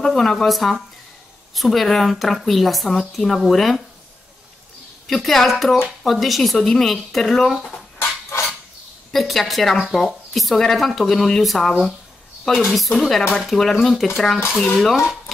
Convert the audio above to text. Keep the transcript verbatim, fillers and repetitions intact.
Proprio una cosa super tranquilla stamattina pure. Più che altro ho deciso di metterlo per chiacchierare un po', visto che era tanto che non li usavo. Poi ho visto Luca era particolarmente tranquillo.